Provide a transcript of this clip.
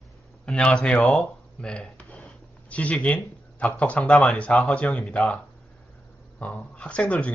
안녕하세요. 네, 지식인 닥톡 상담한의사 허지영입니다. 학생들 중에.